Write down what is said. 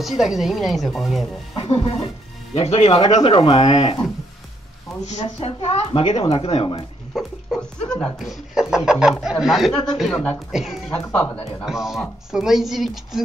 C だけじゃ意味ないんですよ、このゲーム。焼き鳥笑かせろ、お前。本気出しちゃうか。負けても泣くなよ、お前。すぐ泣く。負けた時の泣く確率 100% まであるよな、ワンは。そのいじりきつ。